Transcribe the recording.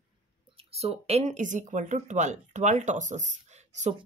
So n is equal to 12 tosses. So